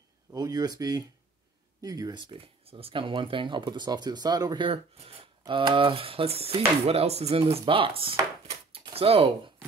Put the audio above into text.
Old USB, new USB. So that's kind of one thing. I'll put this off to the side over here. Let's see what else is in this box. So